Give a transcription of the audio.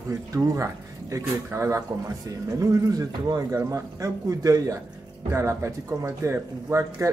Retour et que le travail va commencer. Mais nous, nous jetterons également un coup d'œil dans la partie commentaire pour voir quel